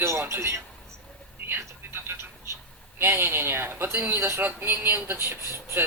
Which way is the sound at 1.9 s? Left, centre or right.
Right.